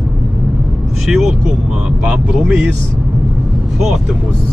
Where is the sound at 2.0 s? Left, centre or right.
Centre.